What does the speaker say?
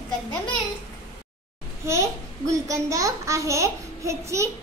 गुलकंद milk. हे गुलकंद आहे, ह्याची.